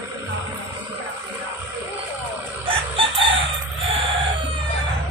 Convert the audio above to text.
(no speech)